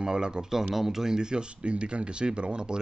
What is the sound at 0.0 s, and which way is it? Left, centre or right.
Speech, right.